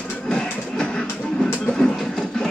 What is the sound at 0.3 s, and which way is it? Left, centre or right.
Music, centre.